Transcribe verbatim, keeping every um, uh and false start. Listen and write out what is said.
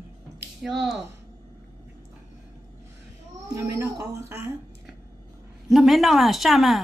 Yo. Nó mới nó có cá. Nó mới nó mà sao mà.